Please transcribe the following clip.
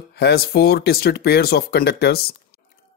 has four twisted pairs of conductors.